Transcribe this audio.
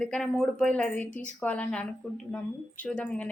అందుకనే 3 పొయ్యిలు అది తీసుకోవాలని అనుకుంటున్నాము. చూద్దాం. ఇంకా.